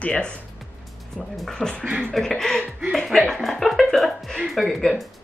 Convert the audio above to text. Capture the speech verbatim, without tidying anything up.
Yes. It's not even close. Okay. Wait. Okay, good.